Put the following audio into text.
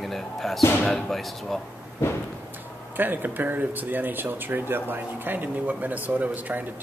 Going to pass on that advice as well. Kind of comparative to the NHL trade deadline, you kind of knew what Minnesota was trying to